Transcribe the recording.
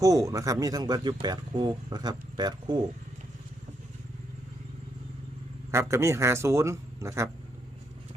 คู่นะครับ มีทั้งเบิดอยู่8คู่นะครับ8คู่ ครับก็มี50นะครับ